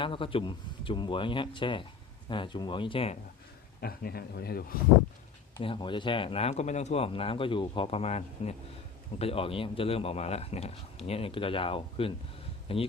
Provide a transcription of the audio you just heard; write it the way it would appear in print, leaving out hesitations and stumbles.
ำแล้วก็จุ่มจุ่มหัวอย่างเงี้ยแช่ จุ่มหัวอย่างนี้แช่ อ่ะเนี่ยฮะผมจะให้ดู เนี่ยหัวจะแช่น้ำก็ไม่ต้องท่วมน้ำก็อยู่พอประมาณเนี่ย มันก็จะออกอย่างนี้มันจะเริ่มออกมาแล้วเนี่ยอย่างเงี้ยก็จะยาวขึ้น อย่างนี้